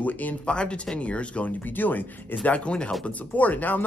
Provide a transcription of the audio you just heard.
In 5 to 10 years going to be doing? Is that going to help and support it? Now, I'm